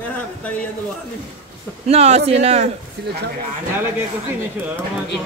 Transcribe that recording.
Está guiando los ánimos. No, sí, no. Si le echamos. Déjale que cocine, chulo.